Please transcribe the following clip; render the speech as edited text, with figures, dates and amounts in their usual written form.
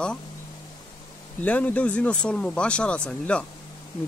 لا ندوزن صول مباشرة، لا.